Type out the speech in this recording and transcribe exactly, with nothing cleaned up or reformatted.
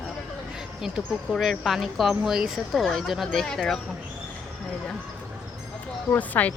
কিন্তু পুকুরের পানি কম হয়ে গেছে তো, এই জন্য দেখতে এরকম। এই যে পুরো সাইড।